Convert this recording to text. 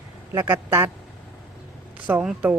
แล้วก็ตัดสองโต